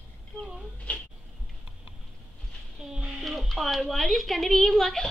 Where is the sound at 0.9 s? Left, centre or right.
Left.